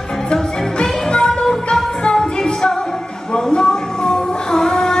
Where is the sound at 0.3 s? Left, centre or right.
Left.